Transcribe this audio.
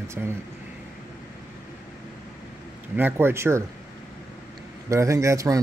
On it. I'm not quite sure, but I think that's running.